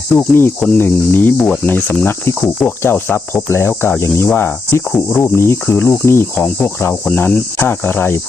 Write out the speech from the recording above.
ลูกหนี้คนหนึ่งหนีบวชในสำนักภิกขุพวกเจ้าทรัพย์พบแล้วกล่าวอย่างนี้ว่าภิกขุรูปนี้คือลูกหนี้ของพวกเราคนนั้น ถ้ากระไร